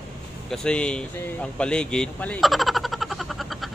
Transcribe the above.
Kasi ang paligid. Ang paligid.